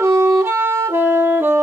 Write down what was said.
(no speech)